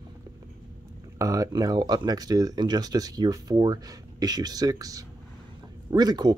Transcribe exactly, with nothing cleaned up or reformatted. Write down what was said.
Uh, now, up next is Injustice Year four, Issue six. Really cool.